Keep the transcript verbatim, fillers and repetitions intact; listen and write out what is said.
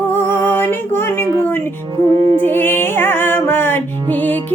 গুন গুন কুঞ্জে আমার।